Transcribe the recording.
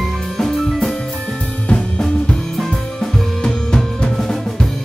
(no speech)